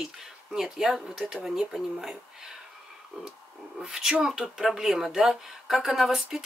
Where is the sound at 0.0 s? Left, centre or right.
Centre.